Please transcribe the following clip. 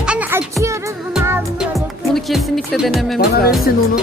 Anne açıyoruz bunu ağzımıza döküyoruz. Bunu kesinlikle denememiz lazım. Bana versin onu.